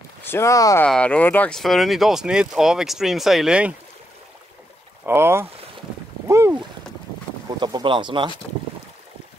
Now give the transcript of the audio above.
Tjena! Då är det dags för ett nytt avsnitt av Extreme Sailing. Ja. Woo! Får på balanserna.